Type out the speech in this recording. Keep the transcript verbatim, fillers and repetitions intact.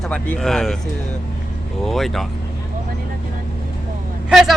สวัสดีค่ะ เออ ซื่อ โอ้ยเนาะ เฮ้ยส